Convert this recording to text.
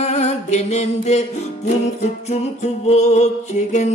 Кененде булкуп жулкуп от жеген.